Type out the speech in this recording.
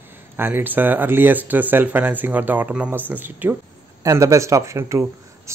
And it's the earliest self-financing or the autonomous institute and the best option to